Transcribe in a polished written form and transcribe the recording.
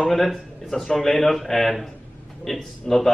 In it. It's a strong laner and it's not bad.